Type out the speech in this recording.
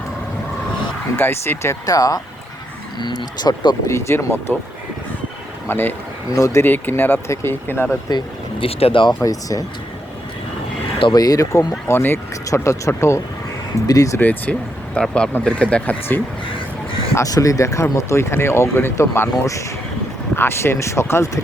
Guys, এটা একটা ছোট্ট ব্রিজের মতো, মানে নদীর এই কিনারা থেকে এই কিনারাতে ব্রিজটা দেওয়া হয়েছে। তবে এরকম অনেক ছোট ছোট ব্রিজ রয়েছে, তারপর আপনাদেরকে দেখাচ্ছি। আসলে দেখার মতো এখানে অগণিত মানুষ আসেন সকাল থেকে।